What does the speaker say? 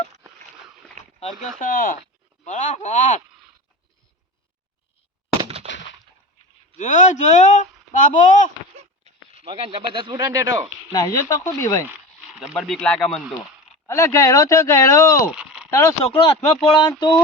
હરગ્યો છે બરાબર. જોયો જોયો બાબો. મગન જબરદસ્ત ફૂટન ડેટો. નાહ્યો તો ખૂબ ભાઈ. જબ્બર બીક લાગે મન તો. અલે ગયડો થયો ગયડો, તારો છોકરો હાથમાં પોળા તું.